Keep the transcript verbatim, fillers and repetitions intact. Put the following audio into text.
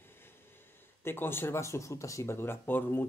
de conservar sus frutas y verduras por mucho.